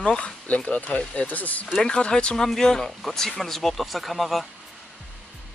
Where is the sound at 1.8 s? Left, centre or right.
Centre.